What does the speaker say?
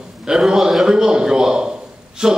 Everyone, every woman go up. So